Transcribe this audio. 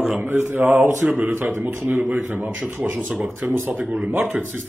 მაგრამ ეს აუცილებელი ერთადერთი მოთხოვნილება იქნება ამ შემთხვევაში, როცა გვაქვს თერმოსტატიკული მართვით.